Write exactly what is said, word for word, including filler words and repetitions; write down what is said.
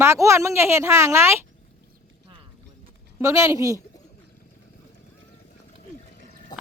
บากอ้วนมึงอย่าเห็ดห่างไร เบิ่งแน่นี่พี่